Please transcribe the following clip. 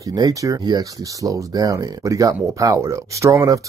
Nature, he actually slows down in. But he got more power though. Strong enough to